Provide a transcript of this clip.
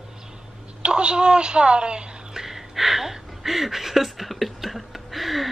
Tu cosa vuoi fare? Mi sono spaventata.